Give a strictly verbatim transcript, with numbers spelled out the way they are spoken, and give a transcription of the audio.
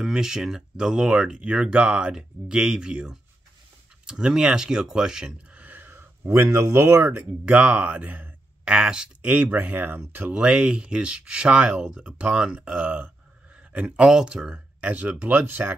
Commission the Lord your God gave you. Let me ask you a question. When the Lord God asked Abraham to lay his child upon uh, an altar as a blood sacrifice,